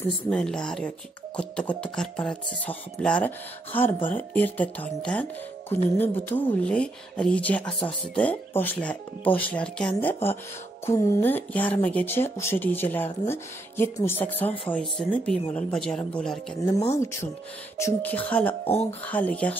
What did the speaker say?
Biznesmenlar yoki katta katta korporatsiya sohiblari har biri erta tongdan kunini butunlay reja asosida boshlarkanda va kunni yarmigacha o'sha rejalarni 70-80%ini bemalol bajarib bo'lar ekan. Nima uchun? Chunki hali ong hali yaxshi.